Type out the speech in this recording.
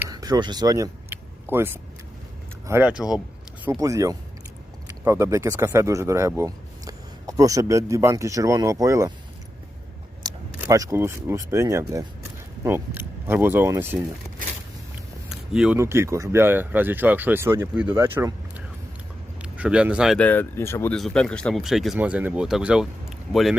Пішов ще сьогодні якогось гарячого супу з'їв. Правда, бля, якесь кафе дуже дороге було. Купив ще, блядь, дві банки червоного пойла, пачку луспиня, бля, ну, гарбузового насіння. І одну кільку, щоб я, в разі чого, якщо я сьогодні поїду вечором, щоб я не знаю, де інша буде зупинка, що там взагалі якісь магазини не було. Так взяв більш.